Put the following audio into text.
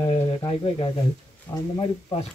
காய்க்கவே காய்க்காது. அந்த மாதிரி.